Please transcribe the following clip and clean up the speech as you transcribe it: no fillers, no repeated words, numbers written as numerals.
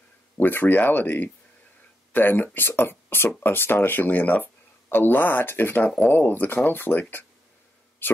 with reality, then astonishingly enough, a lot, if not all, of the conflict sort